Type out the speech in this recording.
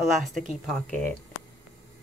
elasticy pocket.